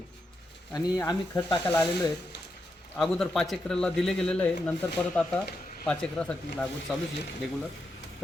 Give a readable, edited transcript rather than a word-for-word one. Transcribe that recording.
आणि आम्ही खत टाकायला आलेलो आहे. अगोदर 5 एकराला दिले गेलेलं आहे, नंतर परत आता 5 एकरासाठी लागवड चालूच आहे रेग्युलर.